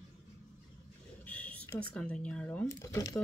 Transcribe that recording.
S'paska ndonjë aromë. Këtu.